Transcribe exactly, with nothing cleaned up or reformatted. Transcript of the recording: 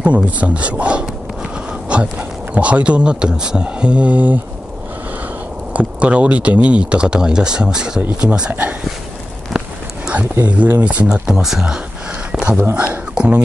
この道なんでしょう。はい、もう廃道になってるんですね。へえ。ここから降りて見に行った方がいらっしゃいますけど、行きません。はい、えー、ぐれ道になってますが、多分この